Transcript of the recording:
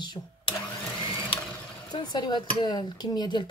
تنساليو هاد الكمية ديال.